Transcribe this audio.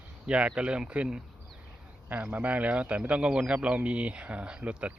หญ้าก็เริ่มขึ้น มาบ้างแล้ว แต่ไม่ต้องกังวลครับเรามี รถตัด